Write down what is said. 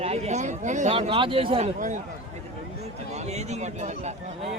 Draw చేశారు.